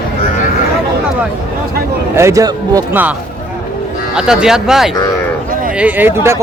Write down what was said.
এই যে বকনা। আচ্ছা জিয়াদ ভাই, এই দুটা।